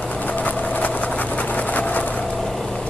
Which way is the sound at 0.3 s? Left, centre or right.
Left.